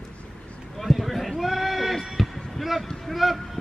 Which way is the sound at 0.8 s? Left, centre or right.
Centre.